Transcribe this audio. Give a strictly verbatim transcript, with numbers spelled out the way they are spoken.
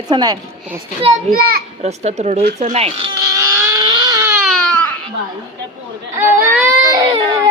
नाही रस्त्यात रस्त्यात रडवायचं नाही.